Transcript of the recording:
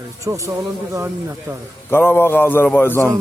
Çox sağ olun, bir daha minnətdarıq. Qarabağ Azərbaycan.